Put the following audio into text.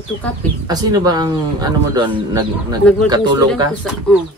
Photocopy. Ah, sino ba ang ano mo doon? Nagkatulong ka? Ko sa, oh.